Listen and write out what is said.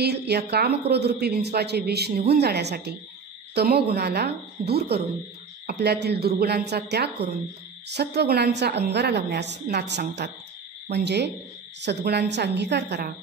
या कामक्रोधरूपी विंचवाचे विष निघून जाण्यासाठी तमोगुणाला दूर करून आपल्यातील दुर्गुणांचा त्याग करून सत्वगुणांचा अंगारा लावण्यास नाथ सांगतात. म्हणजे सद्गुणांचा अंगीकार करा.